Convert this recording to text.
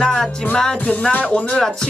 났지만 그날 오늘 아침.